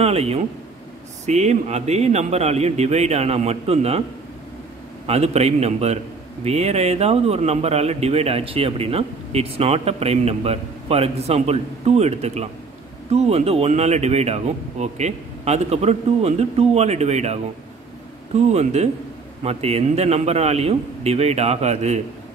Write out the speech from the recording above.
ஒன்னாலையும் same அதே நம்பராலையும் divide ஆனால் மட்டும்தான் அது ப்ரைம் நம்பர். வேறு ஏதாவது ஒரு நம்பரால் டிவைட் ஆச்சு அப்படின்னா it's not a prime number. For example 2 எடுத்துக்கலாம். 2 வந்து 1ஆல் டிவைட் ஆகும், ஓகே. அதுக்கப்புறம் 2 வந்து 2வால் டிவைட் ஆகும். 2 வந்து மற்ற எந்த நம்பராலையும் டிவைட் ஆகாது.